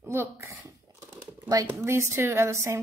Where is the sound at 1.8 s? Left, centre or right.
Right.